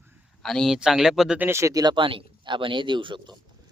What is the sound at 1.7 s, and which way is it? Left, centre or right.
Speech, right.